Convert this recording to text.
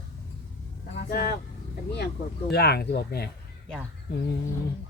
แต่ว่า ก็อันนี้อย่างกดตัว ล่างที่บอกแม่ จ้ะ อืม